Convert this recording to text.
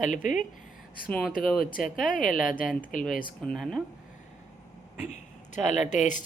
కలిపి స్మూత్గా వచ్చాక ఇలా జంతికలు వేసుకున్నాను. చాలా టేస్ట్.